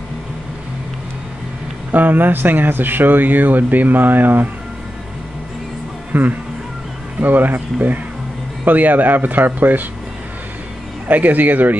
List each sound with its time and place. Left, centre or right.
1.9 s speech: right
6.1 s speech: right
11.1 s speech: right